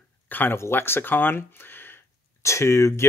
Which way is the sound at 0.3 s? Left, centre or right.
Left.